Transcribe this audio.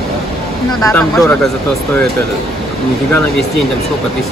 Ну да, там дорого зато стоит этот. Нифига на весь день, там сколько?